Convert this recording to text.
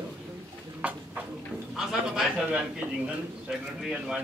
हाँ सर, बताएं। Myself M.K. Jhingan, Secretary and.